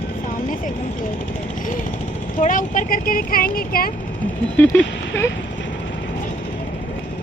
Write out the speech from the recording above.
सामने से एकदम क्लियर दिख रहा है। थोड़ा ऊपर करके दिखाएंगे क्या?